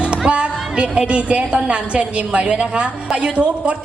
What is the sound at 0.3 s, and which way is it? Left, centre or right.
A woman's voice, right.